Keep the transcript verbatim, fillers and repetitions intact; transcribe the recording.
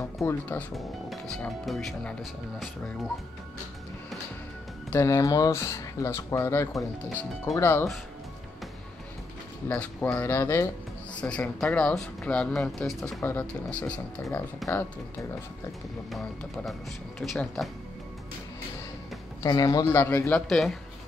Ocultas o que sean provisionales en nuestro dibujo. Tenemos la escuadra de cuarenta y cinco grados, la escuadra de sesenta grados. Realmente esta escuadra tiene sesenta grados acá, treinta grados acá y pues los noventa para los ciento ochenta. Tenemos la regla T.